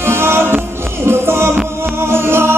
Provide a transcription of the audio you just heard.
ตามที่สาม